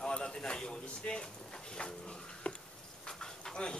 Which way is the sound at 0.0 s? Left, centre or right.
Left.